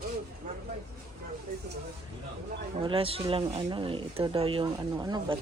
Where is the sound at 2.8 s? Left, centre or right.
Centre.